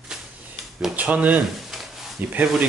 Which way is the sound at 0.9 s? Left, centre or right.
Centre.